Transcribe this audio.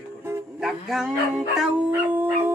Daghang tao.